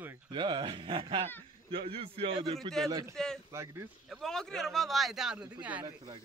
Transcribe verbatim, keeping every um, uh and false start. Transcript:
Yeah. Yeah, you see how they put the leg like this? Ebongo kiri robo aita. You put the legs like.